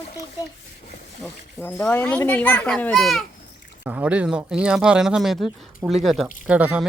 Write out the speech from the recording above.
ഓ, ഇവന്റെ വായന്ന് പിന്നെ ഈ വർത്താനം വരുള്ളൂ. അവിടെ ഇരുന്നോ, ഇനി ഞാൻ പറയണ സമയത്ത് ഉള്ളി കയറ്റാം കേട്ടോ. സമയം.